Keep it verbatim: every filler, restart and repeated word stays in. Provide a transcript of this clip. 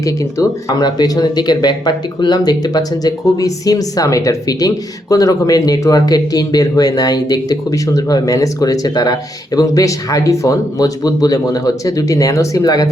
কিন্তু আমরা পেছনের দিকের ব্যাক পার্টটি খুললাম, দেখতে পাচ্ছেন যে খুবই সিমসাম এটার ফিটিং, কোনো রকমের নেটওয়ার্কের টিন বের হয়ে নাই, দেখতে খুবই সুন্দরভাবে ম্যানেজ করেছে তারা এবং বেশ হার্ডি ফোন, মজবুত বলে মনে হচ্ছে। দুটি ন্যানো সিম লাগাতে।